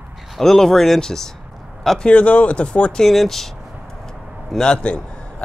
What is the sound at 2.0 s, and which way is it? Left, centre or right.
Speech, left.